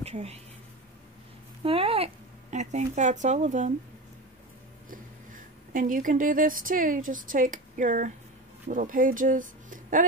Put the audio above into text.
Try. Alright, I think that's all of them. And you can do this too. You just take your little pages. That